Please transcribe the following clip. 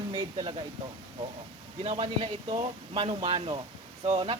Made talaga ito. Oo. Ginawa nila ito mano-mano. So,